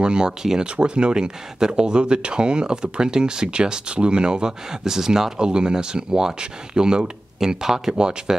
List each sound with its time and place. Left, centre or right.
0.0 s speech: right